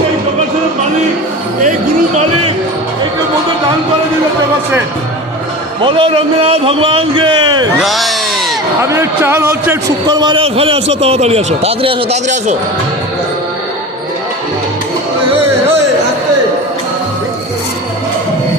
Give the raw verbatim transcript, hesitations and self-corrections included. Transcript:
এই জগতের মালিক, এই গুরু মালিক, একে মধ্যে দান করে দিবে জগতে। বলো রঙ্গনাথ ভগবানকে। জয়। আমি চান হচ্ছে শুক্রবারে, ওখানে আসো, তাড়াতাড়ি আসো। তাড়াতাড়ি আসো, তাড়াতাড়ি আসো।